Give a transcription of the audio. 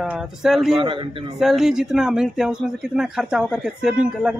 तो सैलरी जितना मिलते हैं उसमें से कितना खर्चा होकर के सेविंग लगभग?